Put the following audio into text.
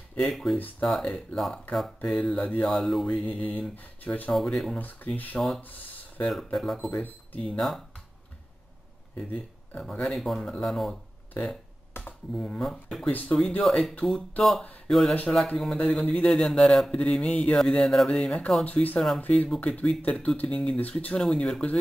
E questa è la cappella di Halloween. Ci facciamo pure uno screenshot per la copertina. Vedi? Magari con la notte. Boom. Per questo video è tutto. Vi voglio lasciare like, commentare, condividere, di andare a vedere i miei account su Instagram, Facebook e Twitter, tutti i link in descrizione. Quindi per questo